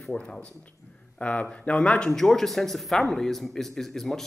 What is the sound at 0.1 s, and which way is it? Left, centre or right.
Speech, centre.